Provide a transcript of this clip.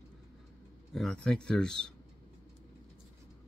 And I think there's